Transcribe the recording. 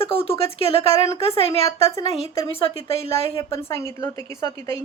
कौतुकच केलं, कारण कसं आहे, मी आत्ताच नाही तर मी स्वातीताईला हे पण सांगितलं होतं की स्वातीताई.